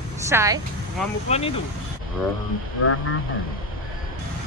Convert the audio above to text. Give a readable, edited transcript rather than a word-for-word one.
Shy. હું મૂકવા નહીં દઉં.